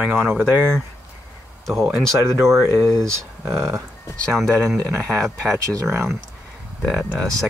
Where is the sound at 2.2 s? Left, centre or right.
Right.